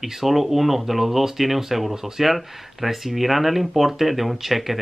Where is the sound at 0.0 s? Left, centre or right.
Centre.